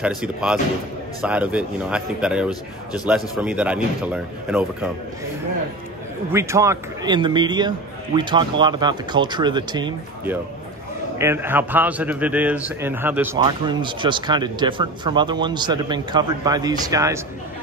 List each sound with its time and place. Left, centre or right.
0.0 s a man's voice: centre
6.3 s a man's voice: centre